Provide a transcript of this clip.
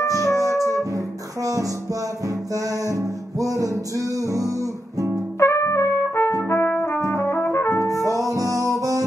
Tried to be cross, but that wouldn't do. For nobody.